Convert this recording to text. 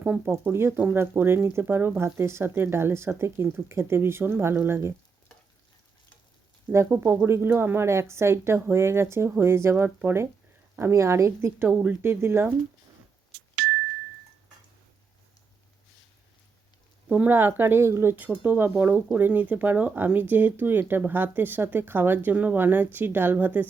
এরকম পকোড়িও তোমরা করে নিতে পারো ভাতের সাথে, ডালের সাথে, কিন্তু খেতে ভীষণ ভালো লাগে। দেখো পকোড়িগুলো আমার এক সাইডটা হয়ে গেছে। হয়ে যাওয়ার পরে আমি আরেক দিকটা উল্টে দিলাম। তোমরা আকারে এগুলো ছোট বা বড়ও করে নিতে পারো। আমি যেহেতু এটা ভাতের সাথে খাওয়ার জন্য বানাচ্ছি, ডাল ভাতের।